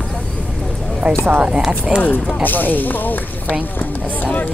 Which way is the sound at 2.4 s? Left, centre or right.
Left.